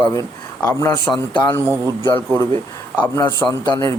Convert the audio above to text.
পাবেন। আপনার সন্তান মুখ উজ্জ্বল করবে, আপনার সন্তানের।